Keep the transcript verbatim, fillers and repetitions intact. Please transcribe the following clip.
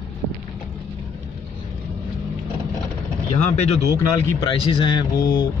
यहाँ पे जो दो कनाल की प्राइसेस हैं वो।